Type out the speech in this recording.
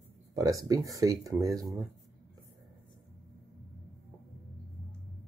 Parece bem feito mesmo, né?